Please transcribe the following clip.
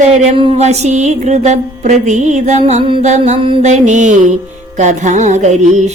വശീകൃത പ്രതീതനന്ദനന്ദനേ കഥാകരീ.